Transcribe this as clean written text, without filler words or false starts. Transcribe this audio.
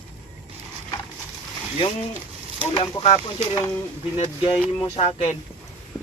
Yung ulam ko kapon, sir, yung binadgay mo sa akin.